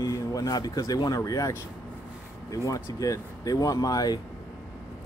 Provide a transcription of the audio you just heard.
And whatnot because they want a reaction. They want my